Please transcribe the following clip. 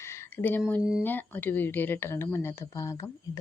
ഇതിന് മുന്നേ ഒരു വീഡിയോയിൽ ഇട്ടിട്ടുണ്ട് മുന്നത്തെ ഭാഗം. ഇത്.